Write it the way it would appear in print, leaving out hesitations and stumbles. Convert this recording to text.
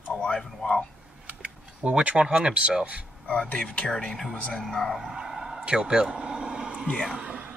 Alive and well. Well, which one hung himself? David Carradine, who was in Kill Bill. Yeah.